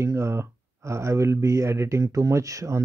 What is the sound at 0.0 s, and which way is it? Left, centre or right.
Speech, right.